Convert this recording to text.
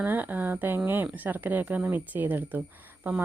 ഞാൻ തേങ്ങയും ശർക്കരയൊക്കെ ഒന്ന് മിക്സ് ചെയ്തെടുത്തു. അപ്പം.